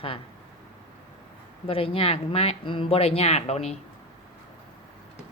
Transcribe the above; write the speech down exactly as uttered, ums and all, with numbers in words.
ค่ะ บ่ได้ยากมากบ่ได้ยากดอกนี่